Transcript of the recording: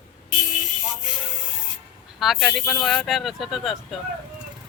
हा कधी पण बघा त्या रचतच असतो.